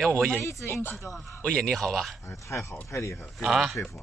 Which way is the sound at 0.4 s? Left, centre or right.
Left.